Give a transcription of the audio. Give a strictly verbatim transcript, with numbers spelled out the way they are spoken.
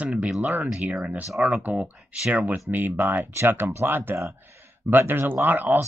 To be learned here in this article shared with me by Chuck and Plata, but there's a lot also.